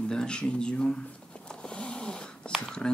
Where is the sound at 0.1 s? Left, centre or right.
Centre.